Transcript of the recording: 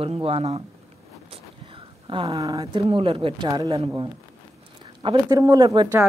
ஒருங்குவானா. திருமூலர் பெற்ற அருள் அனுபவம். அப்புறம் திருமூலர் பெற்ற